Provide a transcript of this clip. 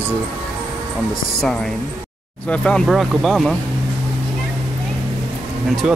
On the sign. So I found Barack Obama and two